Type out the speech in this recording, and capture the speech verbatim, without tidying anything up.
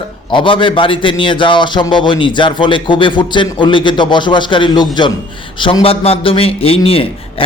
অভাবে বাড়িতে নিয়ে যাওয়া সম্ভব হয়নি, যার ফলে ক্ষোভে ফুটছেন উল্লিখিত বসবাসকারী লোকজন। সংবাদ মাধ্যমে এই নিয়ে।